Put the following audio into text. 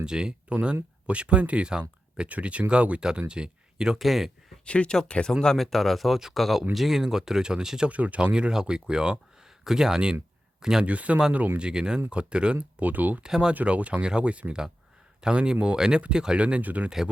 또는 뭐 10% 이상 매출이 증가하고 있다든지 이렇게 실적 개선감에 따라서 주가가 움직이는 것들을 저는 실적주로 정의를 하고 있고요. 그게 아닌 그냥 뉴스만으로 움직이는 것들은 모두 테마주라고 정의를 하고 있습니다. 당연히 뭐 NFT 관련된 주들은 대부분